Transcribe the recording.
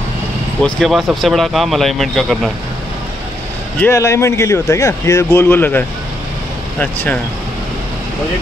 उसके बाद सबसे बड़ा काम अलाइनमेंट का करना है। ये अलाइनमेंट के लिए होता है क्या? ये गोल गोल लगा है। अच्छा। और ये।